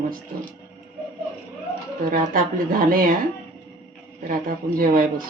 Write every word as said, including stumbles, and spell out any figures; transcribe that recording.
मस्त. तर आता आपले झाले आहे, तर आता आपण जेवाय बसू.